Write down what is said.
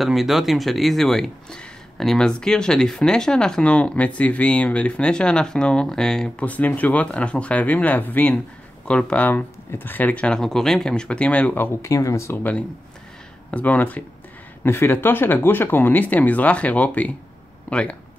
תלמידותים של EasyWay. אני מזכיר שלפני שאנחנו מציבים ולפני שאנחנו פוסלים תשובות, אנחנו חייבים להבין כל פעם את החלק שאנחנו קוראים, כי המשפטים האלו ארוכים ומסורבלים. אז בואו נתחיל. נפילתו של הגוש הקומוניסטי המזרח אירופי, רגע.